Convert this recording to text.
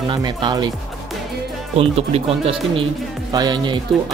Metalik. Untuk di kontes ini kayaknya itu.